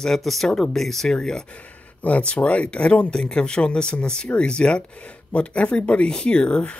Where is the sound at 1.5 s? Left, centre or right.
Left.